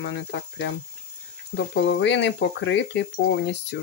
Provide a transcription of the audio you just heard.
У мене так прям до половини покрити повністю.